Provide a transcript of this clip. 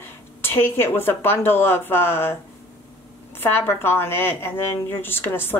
Take it with a bundle of fabric on it, and then you're just going to slip